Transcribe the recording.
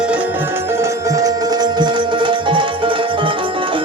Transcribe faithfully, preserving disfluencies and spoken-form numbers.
(no speech)